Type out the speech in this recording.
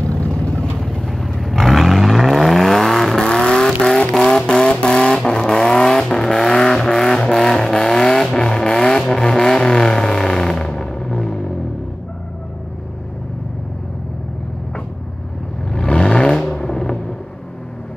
(no speech)